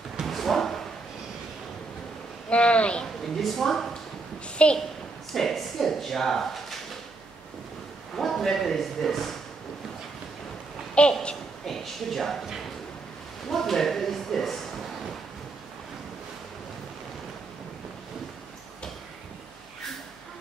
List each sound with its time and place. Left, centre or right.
0.2 s a sound: centre
2.5 s speech: left
3.3 s speech: centre
4.6 s a woman's voice: left
5.3 s speech: centre
8.2 s a man's voice: centre
11.0 s a woman's voice: left
11.6 s a sound: centre
13.5 s speech: centre